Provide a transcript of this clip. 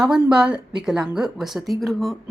बाल विकलांग वसतिगृह.